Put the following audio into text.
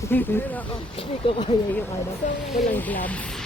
Hindi ko kaya yung ano, walang gloves.